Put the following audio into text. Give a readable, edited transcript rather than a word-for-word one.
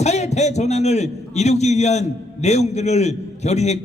사회 대전환을 이루기 위한 내용들을 결의했고.